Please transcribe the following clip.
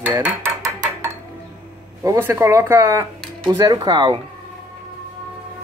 Zero. Ou você coloca o zero cal.